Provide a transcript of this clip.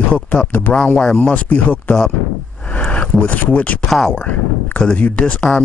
Hooked up. The brown wire must be hooked up with switch power, because if you disarm